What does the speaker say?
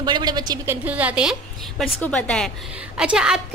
बड़े बड़े बच्चे भी कंफ्यूज आते हैं, पर इसको पता है। अच्छा, आपके।